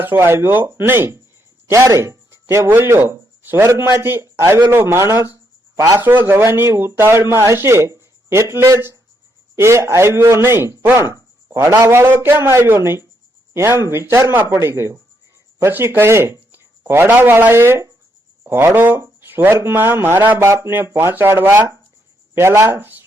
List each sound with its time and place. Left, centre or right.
0.0 s speech: right
11.4 s a sound: right
11.9 s speech: right